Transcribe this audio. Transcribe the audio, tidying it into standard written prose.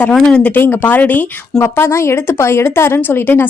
சரவணன் இருந்துட்டு இங்க பாருடி, உங்க அப்பா தான் எடுத்தாருன்னு சொல்லிட்டு நான்